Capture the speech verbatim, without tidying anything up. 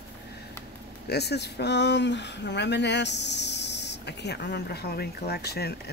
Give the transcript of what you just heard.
This is from Reminisce. I can't remember the Halloween collection.